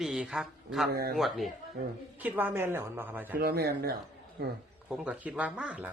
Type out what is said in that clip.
ดีครับ ครับ แม่น งวดนี้ เออ คิดว่าแม่นแล้วแม่นบ่ครับอาจารย์ คิดว่าแม่นแล้ว เออ ผมก็คิดว่ามาแล้ว